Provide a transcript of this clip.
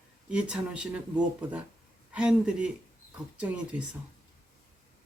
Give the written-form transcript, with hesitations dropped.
이찬원 씨는 무엇보다 팬들이 걱정이 돼서.